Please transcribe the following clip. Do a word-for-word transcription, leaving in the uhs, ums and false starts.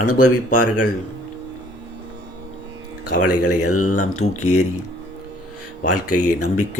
அனுபவிப்பார்கள். கவலைகளை எல்லாம் தூக்கி எறி வாழ்க்கையை நம்பிக்கை.